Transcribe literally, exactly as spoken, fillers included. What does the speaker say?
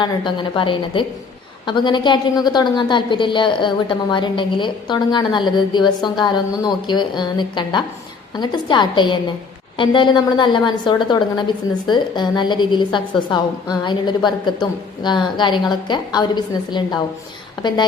കേട്ടോ അങ്ങനെ പറയുന്നത്. അപ്പോൾ ഇങ്ങനെ കാറ്ററിംഗ് ഒക്കെ തുടങ്ങാൻ താല്പര്യമുള്ള വീട്ടമ്മമാരുണ്ടെങ്കിൽ തുടങ്ങാണ് നല്ലത്. ദിവസവും കാലമൊന്നും നോക്കി നിൽക്കണ്ട, അങ്ങോട്ട് സ്റ്റാർട്ട് ചെയ്യന്നെ. എന്തായാലും നമ്മൾ നല്ല മനസ്സോടെ തുടങ്ങുന്ന ബിസിനസ് നല്ല രീതിയിൽ സക്സസ് ആവും. അതിനുള്ളൊരു ബർക്കത്തും കാര്യങ്ങളൊക്കെ ആ ഒരു ബിസിനസ്സിലുണ്ടാവും. അപ്പോൾ എന്തായാലും.